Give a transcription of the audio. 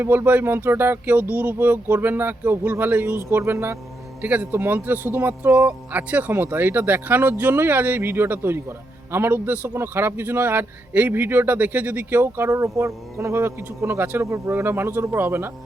বলবো এই মন্ত্রটা কেউ দুরুপয়োগ করবেন না, কেউ ভুলভালে ইউজ করবেন না, ঠিক আছে? তো মন্ত্রের শুধুমাত্র আছে ক্ষমতা, এটা দেখানোর জন্যই আজ এই ভিডিওটা তৈরি করা। আমার উদ্দেশ্য কোনো খারাপ কিছু নয়। আর এই ভিডিওটা দেখে যদি কেউ কারোর ওপর কোনোভাবে কিছু, কোনো গাছের ওপর প্রয়োগ না, মানুষের ওপর হবে না।